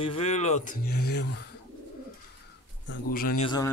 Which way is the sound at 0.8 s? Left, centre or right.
Left.